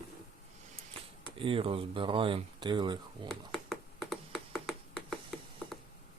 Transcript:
І розбираємо телефона.